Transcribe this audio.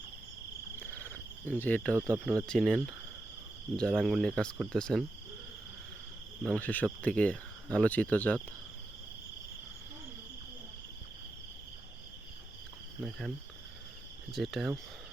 যে এটাও তো আপনারা চিনেন যারা আঙ্গুর নিয়ে কাজ করতেছেন, বাংলাদেশের সব থেকে আলোচিত জাত। দেখেন যেটা।